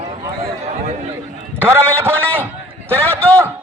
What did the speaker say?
దూరం వెళ్ళిపోండి, తిరగద్దు.